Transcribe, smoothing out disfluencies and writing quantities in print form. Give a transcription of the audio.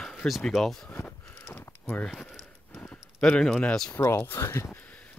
Frisbee golf, or better known as Frolf.